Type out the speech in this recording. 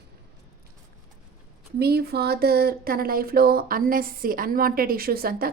మీ father తన లైఫ్లో unnecessary, unwanted issues అంతా.